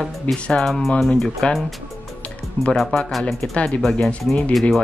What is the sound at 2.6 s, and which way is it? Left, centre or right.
Speech, left.